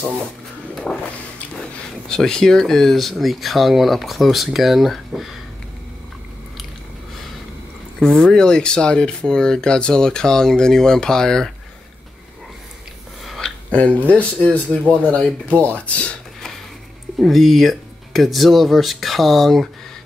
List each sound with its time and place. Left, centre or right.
0.9 s speech: centre
2.0 s speech: centre
8.0 s speech: centre
13.7 s speech: left
17.2 s speech: centre